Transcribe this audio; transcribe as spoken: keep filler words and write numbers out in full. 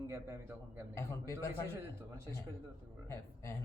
গ্যাপে আমি তখন কেমনে এখন পেপার শেষ হয়ে যেত, মানে শেষ করে যেতে পারতো। হ্যাঁ।